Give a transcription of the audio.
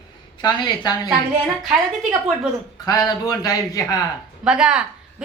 चांगले चांगले. चांगली आहे ना? खायला देते का पोट भरून? खायला दोन टाईमची हा. बघा.